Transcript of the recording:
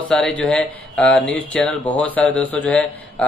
सारे जो है न्यूज़ चैनल, बहुत सारे दोस्तों जो है।